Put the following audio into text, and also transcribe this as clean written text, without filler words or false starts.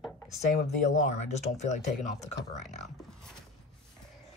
Same with the alarm. I just don't feel like taking off the cover right now.